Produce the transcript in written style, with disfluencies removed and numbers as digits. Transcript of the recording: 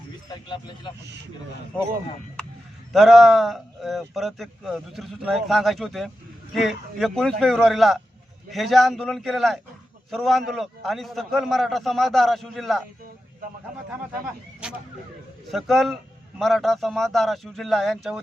20 तारखेला आपल्या जिल्हा हो. तर परत एक दुसरी सूचना एक सांगायची होते की 19 फेब्रुवारीला हे जे आंदोलन केलेलं आहे, सर्व आंदोलक आणि सकल मराठा समाज धाराशिव जिल्हा, सकल मराठा समाज धाराशिव जिल्हा यांच्या.